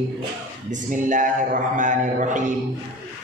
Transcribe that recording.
बिस्मिल्लाहिर्रहमानिर्रहीम।